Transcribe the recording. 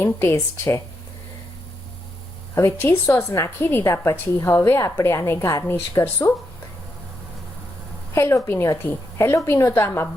Test છે. હવે cheese sauce નાખી દીધા પછી હવે આપણે આને ગાર્નિશ કરશું હેલોપિનોથી. હેલોપિનો તો આમાં.